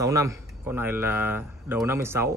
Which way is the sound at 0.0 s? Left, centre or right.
Centre.